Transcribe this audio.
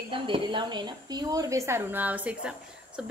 एकदम धेरै लाउने होइन, प्योर बेसार हुनु आवश्यक छ। सो।